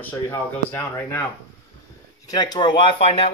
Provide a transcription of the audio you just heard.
I'll show you how it goes down right now. You connect to our Wi-Fi network.